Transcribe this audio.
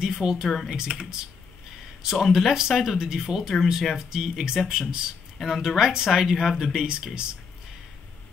Default term executes. So on the left side of the default terms, you have the exceptions, and on the right side, you have the base case.